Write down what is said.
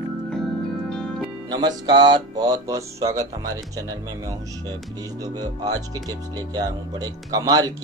नमस्कार, बहुत बहुत स्वागत हमारे चैनल में। मैं हूं शेफ गिरीश दुबे। आज की टिप्स लेके आया हूं बड़े कमाल की।